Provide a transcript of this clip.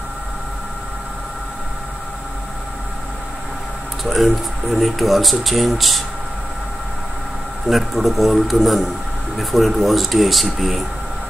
So, and you need to also change net protocol to none. Before it was DHCP.